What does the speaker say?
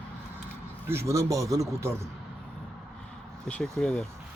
Düşmeden bazılarını kurtardım. Teşekkür ederim.